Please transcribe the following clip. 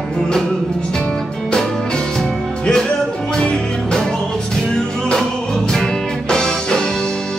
Yeah, we once knew.